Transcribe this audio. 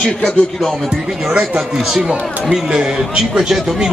Circa 2 km, quindi non è tantissimo, 1500,